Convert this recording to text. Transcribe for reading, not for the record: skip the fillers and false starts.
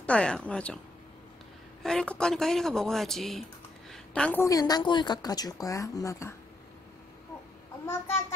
깎아야, 맞아. 혜리 깎아니까 혜리가 먹어야지. 땅콩이는 땅콩이 깎아줄 거야, 엄마가. 엄마가.